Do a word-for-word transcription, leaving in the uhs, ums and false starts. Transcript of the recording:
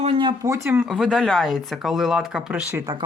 Потім видаляється, коли латка пришита.